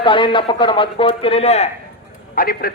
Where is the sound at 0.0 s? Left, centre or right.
Left.